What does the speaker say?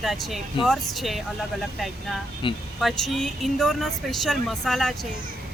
છે, પર્સ છે અલગ અલગ ટાઈપના. પછી ઇન્દોરના સ્પેશિયલ મસાલા છે.